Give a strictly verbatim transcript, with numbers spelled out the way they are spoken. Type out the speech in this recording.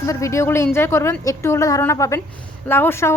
সুন্দর ভিডিওগুলো এনজয় করবেন, একটু হলেও ধারণা পাবেন। লাহোর শহর।